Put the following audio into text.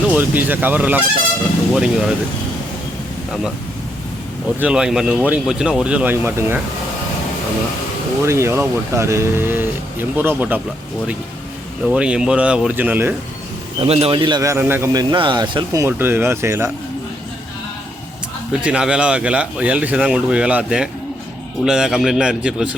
ஒரு பீஸை கவர் இல்லாமல் தான் வரும் ஓரிங் வர்றது. ஆமாம், ஒரிஜினல் வாங்கி மாட்டுங்க. ஓரிங் போச்சுன்னா ஒரிஜினல் வாங்கி மாட்டுங்க. ஆமாம், ஓரிங் எவ்வளோ போட்டார்? 80 ரூபா போட்டாப்புல ஓரிங். இந்த ஓரிங் 80 ரூபா ஒரிஜினலு. நம்ம இந்த வண்டியில் வேறு என்ன கம்ப்ளைண்ட்னா செல்ஃபு மோட்ரு வேலை செய்யலை. பிரித்து நான் வேலை வைக்கல, எலக்ட்ரிஷியன் தான் கொண்டு போய் வேலை பார்த்தேன். உள்ளே ஏதாவது கம்ப்ளைண்ட்லாம் இருந்துச்சு. இப்போ.